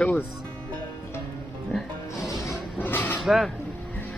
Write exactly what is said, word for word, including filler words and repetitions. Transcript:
Yavuz. Ben.